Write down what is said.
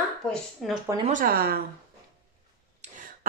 Pues nos ponemos a